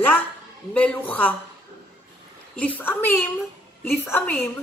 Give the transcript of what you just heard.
למלוכה. לפעמים.